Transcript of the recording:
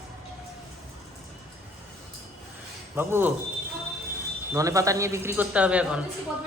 বাবু, ধনে পাতা নিয়ে বিক্রি করতে হবে এখন।